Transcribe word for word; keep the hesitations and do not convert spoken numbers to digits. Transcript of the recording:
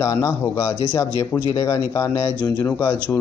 डालना होगा। जैसे आप जयपुर जिले का निकालना है, झुंझुनू का,